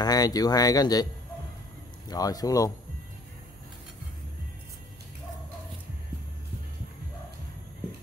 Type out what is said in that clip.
2,2 triệu các anh chị. Rồi xuống luôn.